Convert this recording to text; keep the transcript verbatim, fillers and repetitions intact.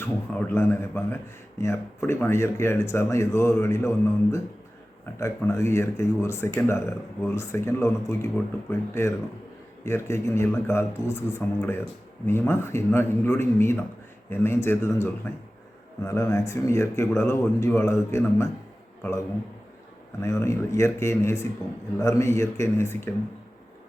அப்படிலாம் நினைப்பாங்க. நீ எப்படி இயற்கையை அழித்தாலும் ஏதோ ஒரு வழியில் உன்னை வந்து அட்டாக் பண்ணதுக்கு இயற்கைக்கு ஒரு செகண்ட் ஆகாது. ஒரு செகண்டில் உன்னை தூக்கி போட்டு போயிட்டே இருக்கும். இயற்கைக்கு நீ எல்லாம் கால் தூசுக்கு சமம் கிடையாது. நீமா என்ன இன்க்ளூடிங் மீ தான், என்னையும் சேர்த்து தான் சொல்கிறேன். அதனால் மேக்ஸிமம் இயற்கை கூடால ஒன்றி வாழறதுக்கே நம்ம பழகுவோம். அனைவரும் இயற்கையை நேசிப்போம். எல்லாருமே இயற்கையை நேசிக்கணும்.